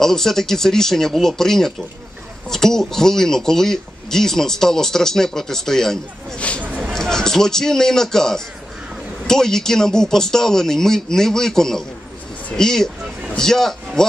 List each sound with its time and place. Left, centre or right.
0.0 s speech: centre
6.6 s a sound: right
6.9 s a man's voice: centre